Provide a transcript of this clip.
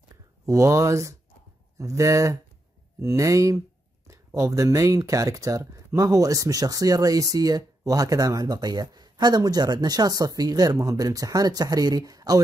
was the name of the main character؟ ما هو اسم الشخصية الرئيسية؟ وهكذا مع البقية. هذا مجرد نشاط صفي غير مهم بالامتحان التحريري أو.